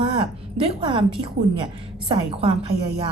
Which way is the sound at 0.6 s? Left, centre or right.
Centre.